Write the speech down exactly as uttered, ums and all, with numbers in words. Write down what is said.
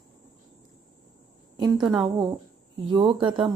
ಇಂದು ನಾವು ಯೋಗದ.